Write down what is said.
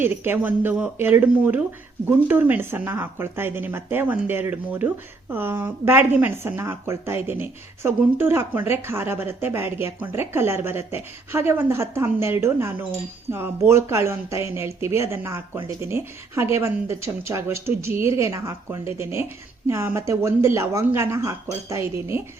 ಇದಕ್ಕೆ ಒಂದು 2-3 ಗುಂಟೂರು ಮೆಣಸನ್ನು ಹಾಕ್ಕೊಳ್ತಾ ಇದ್ದೀನಿ, ಮತ್ತು 1-2-3 ಬ್ಯಾಡಗಿ ಮೆಣಸನ್ನು ಹಾಕ್ಕೊಳ್ತಾ ಇದ್ದೀನಿ. ಸೊ ಗುಂಟೂರು ಹಾಕ್ಕೊಂಡ್ರೆ ಖಾರ ಬರುತ್ತೆ, ಬ್ಯಾಡಗಿ ಹಾಕ್ಕೊಂಡ್ರೆ ಕಲರ್ ಬರುತ್ತೆ. ಹಾಗೆ ಒಂದು 10-12 ನಾನು ಬೋಳ್ಕಾಳು ಅಂತ ಏನು ಹೇಳ್ತೀವಿ ಅದನ್ನು ಹಾಕ್ಕೊಂಡಿದ್ದೀನಿ. ಹಾಗೆ ಒಂದು ಚಮಚ ಆಗುವಷ್ಟು ಜೀರಿಗೆನ ಹಾಕ್ಕೊಂಡಿದ್ದೀನಿ, ಮತ್ತು ಒಂದು ಲವಂಗನ ಹಾಕ್ಕೊಳ್ತಾ ಇದ್ದೀನಿ.